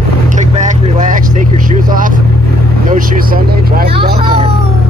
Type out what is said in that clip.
Kick back, relax, take your shoes off. No shoes Sunday, drive the golf cart.